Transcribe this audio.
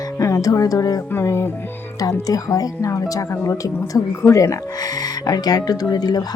ধরে ধরে মানে টানতে হয়, না হলে চাকাগুলো ঠিকমতো ঘুরে না আর কি। আর একটু দূরে দিলে।